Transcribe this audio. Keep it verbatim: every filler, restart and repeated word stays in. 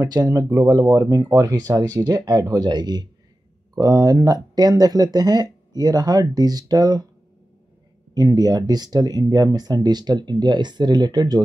Change में global warming और भी सारी चीज़ें ऐड हो जाएगी। टेन देख लेते हैं, ये रहा digital India, digital India mission, digital India, इससे रिलेटेड जो।